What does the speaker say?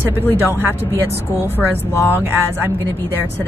Typically don't have to be at school for as long as I'm gonna be there today.